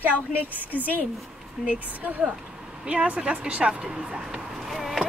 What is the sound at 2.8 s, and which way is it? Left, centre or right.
Speech, right.